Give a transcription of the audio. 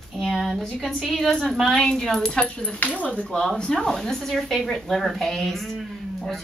And as you can see, he doesn't mind, you know, the touch or the feel of the gloves. No, and this is your favorite liver paste.